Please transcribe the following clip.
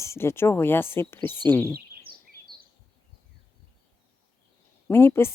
Для чого я сиплю сіллю. Мені писали.